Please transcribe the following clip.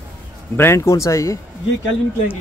Brand कौन सा है ये? ये कैल्विन क्लाइन।